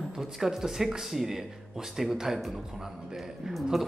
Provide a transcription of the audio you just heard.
どっちかというとセクシーで押していくタイプの子なので、